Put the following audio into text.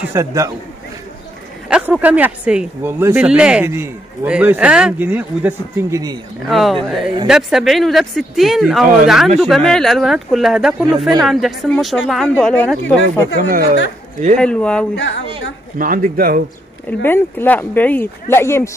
يصدقوا. اخره كام يا حسين؟ والله 70 بالله. جنيه، والله 70 جنيه، وده 60 جنيه. ده ب 70 وده ب 60. ده عنده جميع الالوانات كلها. ده كله فين عند حسين؟ ما شاء الله عنده الوانات تحفة. إيه؟ حلوة قوي. ما عندك ده اهو. البنك لا بعيد، لا يمشي.